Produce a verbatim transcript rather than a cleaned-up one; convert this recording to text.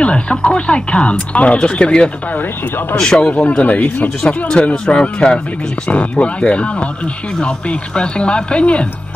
Of course I can't. Now I'll just give you a show of underneath. I'll just have to turn this round carefully because it's still plugged in. I cannot and should not be expressing my opinion.